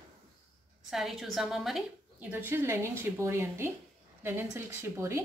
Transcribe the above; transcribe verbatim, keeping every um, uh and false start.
శారీ చూసామా మరి? ఇది వచ్చి లెనిన్ షిబోరి అండి, Lenin silk shibori.